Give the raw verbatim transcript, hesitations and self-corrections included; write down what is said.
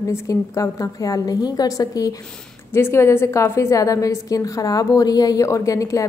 अपनी स्किन का उतना ख्याल नहीं कर सकी, जिसकी वजह से काफ़ी ज़्यादा मेरी स्किन ख़राब हो रही है। ये ऑर्गेनिक लैब।